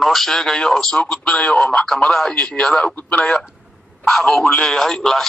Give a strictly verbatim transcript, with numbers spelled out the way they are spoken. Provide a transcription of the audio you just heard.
Noo sheegaya oo soo gudbinaya oo maxkamadaha iyo hay-adaha u gudbinaya xaqa uu leeyahay.